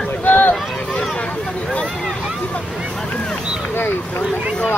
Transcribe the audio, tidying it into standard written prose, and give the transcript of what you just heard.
There you go. Make him go.